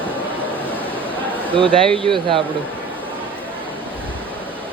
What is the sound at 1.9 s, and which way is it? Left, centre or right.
Speech, centre.